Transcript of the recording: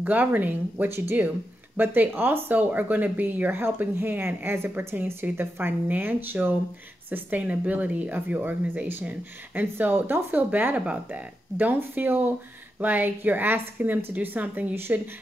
governing what you do, but they also are going to be your helping hand as it pertains to the financial sustainability of your organization. And so don't feel bad about that. Don't feel like you're asking them to do something you shouldn't.